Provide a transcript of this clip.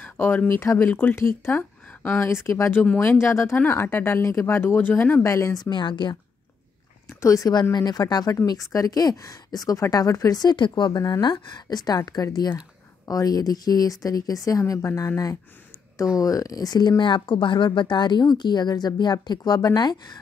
और मीठा बिल्कुल ठीक था। इसके बाद जो मोयन ज़्यादा था ना आटा डालने के बाद, वो जो है ना बैलेंस में आ गया। तो इसके बाद मैंने फटाफट मिक्स करके इसको फटाफट फिर से ठेकुआ बनाना स्टार्ट कर दिया। और ये देखिए इस तरीके से हमें बनाना है। तो इसीलिए मैं आपको बार बार बता रही हूँ कि अगर जब भी आप ठेकुआ बनाएं।